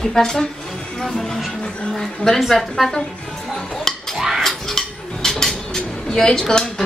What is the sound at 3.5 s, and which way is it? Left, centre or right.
Cutlery, centre.